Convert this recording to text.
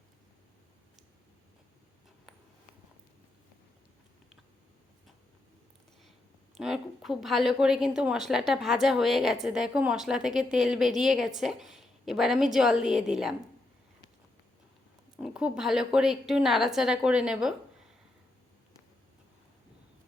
খুব ভালো করে কিন্তু মশলাটা ভাজা হয়ে গেছে। দেখো মশলা থেকে তেল বেরিয়ে গেছে। এবার আমি জল দিয়ে দিলাম। খুব ভালো করে একটু নাড়াচাড়া করে নেব।